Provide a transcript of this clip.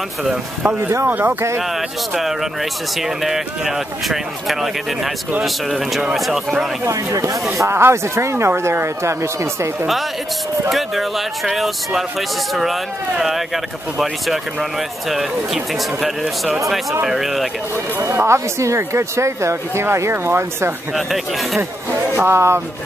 For them. Oh, you don't? Okay. I just run races here and there, you know, train kind of like I did in high school, just sort of enjoy myself and running. How is the training over there at Michigan State then? It's good. There are a lot of trails, a lot of places to run. I got a couple of buddies who I can run with to keep things competitive, so it's nice up there. I really like it. Obviously, you're in good shape, though, if you came out here and won, so. Thank you.